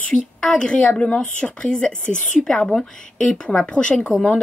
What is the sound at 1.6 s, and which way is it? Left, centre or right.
A woman's voice, centre.